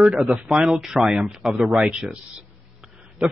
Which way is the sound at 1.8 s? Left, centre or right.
Centre.